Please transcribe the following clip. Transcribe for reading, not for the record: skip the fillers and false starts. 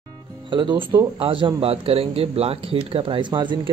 Hello दोस्तों, आज हम बात करेंगे ब्लैक हीट का प्राइस मार्जिन के।